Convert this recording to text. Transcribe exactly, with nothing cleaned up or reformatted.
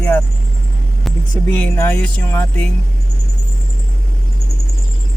Ibig sabihin, ayos yung ating.